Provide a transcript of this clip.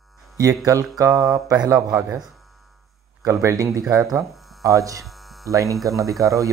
ये कल का पहला भाग है, कल वेल्डिंग दिखाया था, आज लाइनिंग करना दिखा रहा हूँ। ये।